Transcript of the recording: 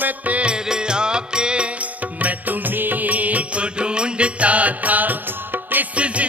में तेरे आके। मैं तुम्ही को ढूंढता था इस।